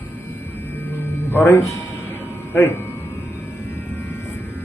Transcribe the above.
Kori. Hei.